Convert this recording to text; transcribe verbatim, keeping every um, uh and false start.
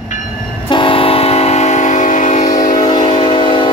(no speech)